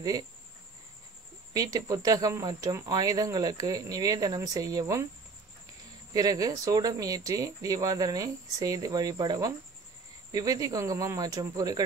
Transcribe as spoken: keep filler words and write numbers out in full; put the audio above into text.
வீட்டு புத்தகம் மற்றும் ஆயுதங்களுக்கு நிவேதனம் செய்யவும். பிறகு சூடம் ஏற்றி தீபாராதனை செய்து வழிபடவும். விபூதி குங்குமம் மற்றும் பொருட்கள்.